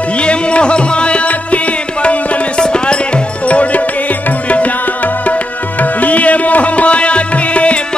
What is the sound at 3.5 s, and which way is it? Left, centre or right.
Music, left.